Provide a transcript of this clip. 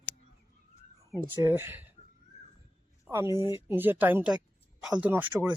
যে আমি নিজের টাইমটা ফালতু নষ্ট করে।